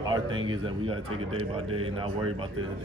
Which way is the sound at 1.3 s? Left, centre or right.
Right.